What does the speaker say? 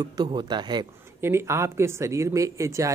युक्त होता है। यानी आपके शरीर में